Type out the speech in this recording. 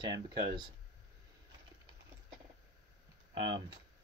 Because